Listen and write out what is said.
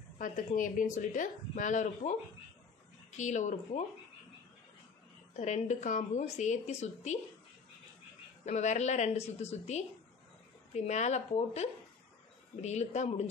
பார்த்துக்குங்க எப்படின்னு சொல்லிட்டு மேலே ஒரு பூ கீழே ஒரு பூ ரெண்டு காம்பும் சேர்த்து சுற்றி நம்ம விரல ரெண்டு சுற்றி சுற்றி இப்படி மேலே போட்டு இப்படி இழுத்தா முடிஞ்சு.